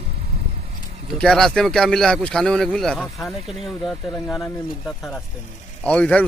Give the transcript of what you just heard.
तो क्या रास्ते में क्या मिल रहा है? कुछ खाने वाने को मिल रहा था? खाने के लिए उधर तेलंगाना में मिलता था रास्ते में। और इधर?